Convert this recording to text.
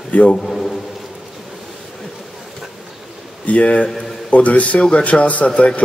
Jo. Je od veselega časa tekla.